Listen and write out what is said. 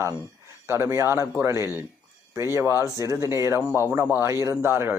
கடுமையான குரலில். பெரியவாள் சிறிது நேரம் மௌனமாக இருந்தார்கள்.